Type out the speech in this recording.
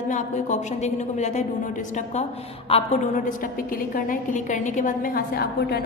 में आपको एक ऑप्शन देखने को मिल जाता है do not disturb का। आपको do not disturb पे क्लिक करना है। क्लिक करने के बाद में यहाँ से आपको टर्न